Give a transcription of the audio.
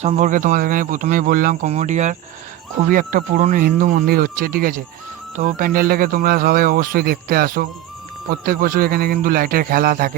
সম্পর্কে তোমাদেরকে আমি প্রথমেই বললাম, কমোডিয়ার খুবই একটা পুরনো হিন্দু মন্দির হচ্ছে, ঠিক আছে। তো প্যান্ডেলটাকে তোমরা সবাই অবশ্যই দেখতে আসো। প্রত্যেক বছর এখানে কিন্তু লাইটের খেলা থাকে।